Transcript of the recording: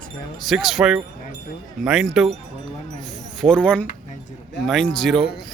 65924190.